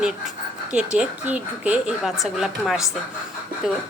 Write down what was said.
Net কেটে কি ঢুকে এই বাচ্চাগুলাকে মারছে। তো।